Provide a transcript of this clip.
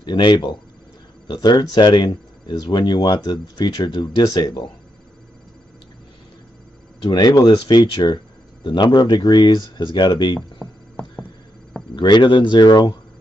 enable. The third setting is when you want the feature to disable. To enable this feature, the number of degrees has got to be greater than 0.